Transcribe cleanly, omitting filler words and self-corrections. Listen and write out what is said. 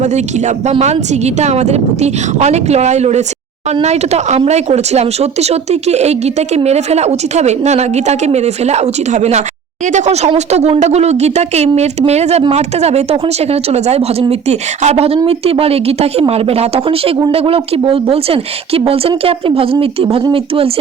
আমাদের কী লাভ? বা মানছি গীতা আমাদের প্রতি অনেক লড়াই লড়েছে, অন্যায়টা তো আমরাই করেছিলাম। সত্যি সত্যি কি এই গীতাকে মেরে ফেলা উচিত হবে? না না, গীতাকে মেরে ফেলা উচিত হবে না। যখন সমস্ত গুন্ডাগুলো গীতাকে মারতে যাবে, তখন সেখানে চলে যায় ভজন মিত্তি। আর ভজন মিত্তি বলে গীতাকে মারবে না। তখন সেই গুন্ডাগুলো কি বলছেন কি আপনি ভজন মিত্তি? ভজন মিত্তি বলছে।